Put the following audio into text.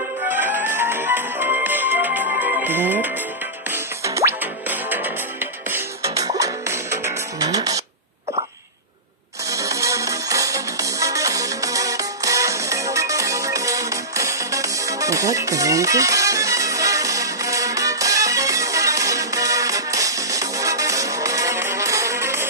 Клер. Клер. Побачите гонки.